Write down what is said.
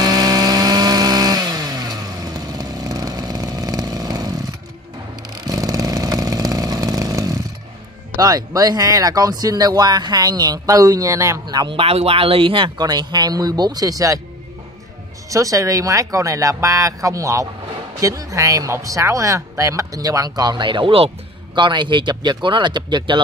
Rồi B2 là con Shindaiwa 2400 nha anh em, nòng 33 ly ha, con này 24cc. Số series máy con này là 3019216 ha, tem made in Japan còn đầy đủ luôn. Con này thì chụp giật của nó là chụp giật trợ lực.